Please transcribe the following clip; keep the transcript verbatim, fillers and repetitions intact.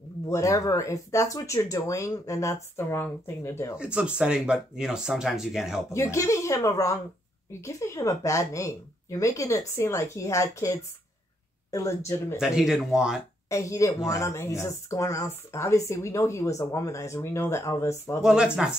Whatever. If that's what you're doing, then that's the wrong thing to do. It's upsetting, but, you know, sometimes you can't help it. You're giving him a wrong, you're giving him a bad name. You're making it seem like he had kids illegitimately. That he didn't want. And he didn't want them, and he's Yeah, yeah. just going around. Obviously, we know he was a womanizer. We know that Elvis loved ladies. Well, let's not